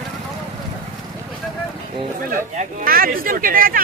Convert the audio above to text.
আর দুজন কেটে গেছে।